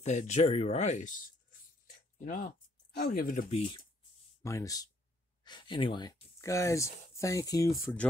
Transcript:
That Jerry Rice, you know, I'll give it a B minus. Anyway, guys, thank you for joining.